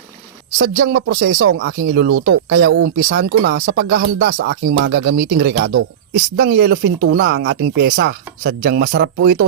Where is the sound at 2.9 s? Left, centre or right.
Right.